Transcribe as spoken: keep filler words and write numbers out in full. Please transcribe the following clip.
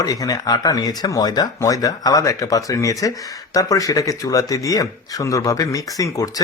এখানে আটা নিয়েছে, ময়দা ময়দা আলাদা একটা পাত্রে নিয়েছে। তারপরে সেটাকে চুলাতে দিয়ে সুন্দরভাবে মিক্সিং করছে।